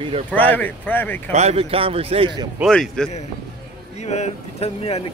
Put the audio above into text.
Private Private conversation, please. Just Yeah. Even between me and